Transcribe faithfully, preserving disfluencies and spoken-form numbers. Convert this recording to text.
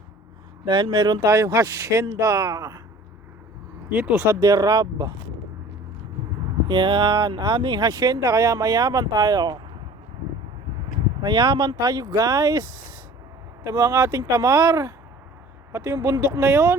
Dahil meron tayong hacienda dito sa Derab. Yan, aming hacienda, kaya mayaman tayo. Mayaman tayo, guys. Ito ang ating tamar. Pati yung bundok na yon.